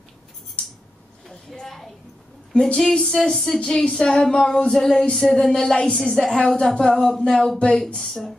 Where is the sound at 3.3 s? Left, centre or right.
Centre.